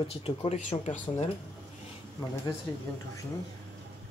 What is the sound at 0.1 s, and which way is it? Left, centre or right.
Speech, left.